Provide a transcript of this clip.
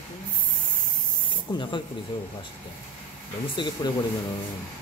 조금 약하게 뿌리세요, 그거 하실 때. 너무 세게 뿌려버리면은.